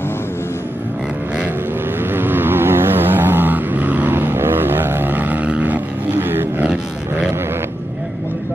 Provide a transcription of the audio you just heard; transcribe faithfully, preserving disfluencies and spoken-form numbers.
(no speech)